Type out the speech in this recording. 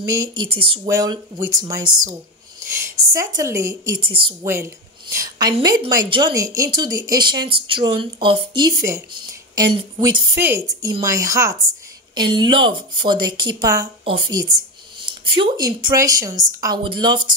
Me, it is well with my soul. Certainly it is well. I made my journey into the ancient throne of Ife and with faith in my heart and love for the keeper of it. Few impressions I would love to.